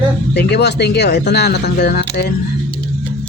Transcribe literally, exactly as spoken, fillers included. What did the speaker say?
Thank you, boss, thank you. Ito na, natanggal na natin.